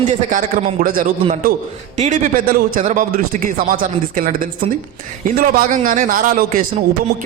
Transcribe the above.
చేసే కార్యక్రమం కూడా జరుగుతుందంటూ టీడీపీ పెద్దలు చంద్రబాబు దృష్టికి సమాచారం తీసుకెళ్ళినట్టు తెలుస్తుంది. ఇందులో భాగంగానే నారా లోకేష్ను ఉప